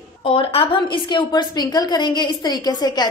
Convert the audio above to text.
और अब हम इसके ऊपर स्प्रिंकल करेंगे इस तरीके से।